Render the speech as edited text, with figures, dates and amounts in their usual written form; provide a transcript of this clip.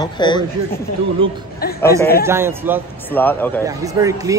Okay. Over here too, look. This is the giant sloth. Sloth, okay. Yeah, he's very clean.